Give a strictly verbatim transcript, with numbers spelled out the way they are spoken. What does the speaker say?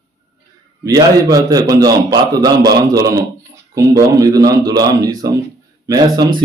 வியாதி பார்த்து கொஞ்சம் பார்த்து தான் பலன் சொல்லணும். கும்பம், மிதுனம், துலாம், மீசம், மேசம்.